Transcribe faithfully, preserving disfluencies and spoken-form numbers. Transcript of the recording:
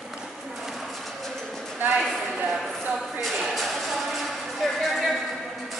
Nice, Linda. So pretty. Here, here, here.